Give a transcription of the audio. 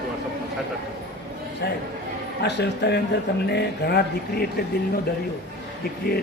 આ સપનું સાકાર થશે. સાહેબ, આ સંસ્થાની અંદર તમને ઘણા દીકરી એટલે દિલનો દરિયો, દીકરી.